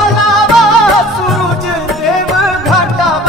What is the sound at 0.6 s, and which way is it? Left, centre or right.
Music, centre.